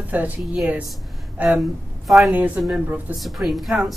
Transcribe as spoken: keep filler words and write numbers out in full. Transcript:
thirty years, um, finally as a member of the Supreme Council.